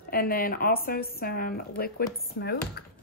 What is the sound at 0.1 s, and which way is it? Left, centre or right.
Speech, left.